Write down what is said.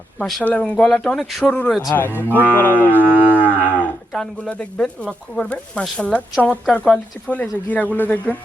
মাশাআল্লাহ, এবং গলাটা অনেক সরু রয়েছে। হ্যাঁ, খুব গলা। কানগুলো দেখবেন, লক্ষ্য করবেন, মাশাআল্লাহ চমৎকার কোয়ালিটি ফুল। এই যে গিরাগুলো দেখবেন।